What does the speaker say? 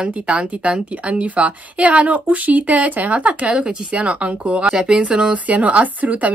Tanti tanti tanti anni fa. Erano uscite, cioè in realtà credo che ci siano ancora, cioè penso non siano assolutamente